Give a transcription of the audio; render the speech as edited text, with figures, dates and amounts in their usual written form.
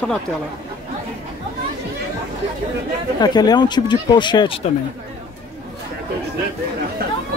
Na tela. Aquele é um tipo de pochete também.